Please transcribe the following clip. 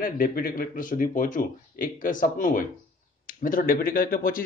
Deputy collector સુધી પહોંચવું એક સપનું હોય મિત્રો, ડેપ્યુટી કલેક્ટર પહોંચી.